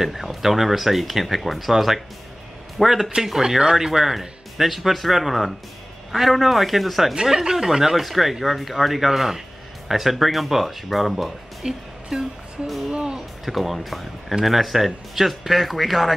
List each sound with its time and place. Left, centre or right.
0.0 s speech: centre
7.2 s speech: centre
11.6 s music: centre
12.6 s speech: centre
12.9 s speech: centre
13.5 s speech: centre